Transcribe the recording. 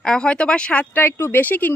হয়তোবা স্বাদটা একটু বেশি।